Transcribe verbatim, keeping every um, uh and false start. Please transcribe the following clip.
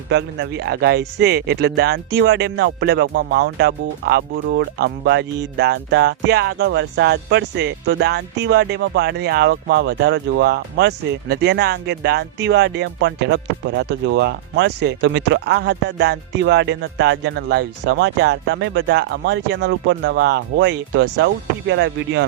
વિભાગની નવી આગાહી છે. એટલે દાંતીવાડા ડેમના ઉપલા ભાગમાં માઉન્ટ આબુ, આબુ રોડ, અંબાજી, દાંતા ત્યાં આગળ વરસાદ પડશે તો દાંતીવાડા ડેમમાં પાણીની આવકમાં વધારો જોવા મળશે અને તેના અંગે દાંતીવાડા ડેમ પણ ઝડપથી ભરાતો જોવા મળશે. તો મિત્રો, આ હતા દાંતીવાડા ડેમના તાજા અને લાઈવ સમાચાર. તમે બધા અમારી ચેનલ ઉપર નવા હોય તો સૌથી પહેલા વિડીયો.